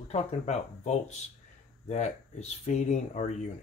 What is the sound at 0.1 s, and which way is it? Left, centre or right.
Speech, left.